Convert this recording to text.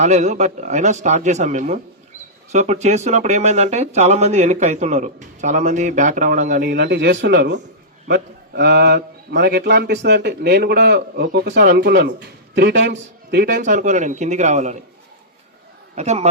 రాలేదు, బట్ అయినా స్టార్ట్ చేసాం మేము. సో ఇప్పుడు చేస్తున్నప్పుడు ఏమైందంటే చాలా మంది వెనక్కి అవుతున్నారు, చాలా మంది బ్యాక్ రావడం కానీ ఇలాంటివి చేస్తున్నారు. బట్ మనకి ఎట్లా అనిపిస్తుంది అంటే, నేను కూడా ఒక్కొక్కసారి అనుకున్నాను, 3 టైమ్స్ అనుకున్నాను నేను కిందికి రావాలని. అయితే.